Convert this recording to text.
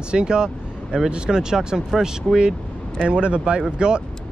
Sinker, and we're just going to chuck some fresh squid and whatever bait we've got.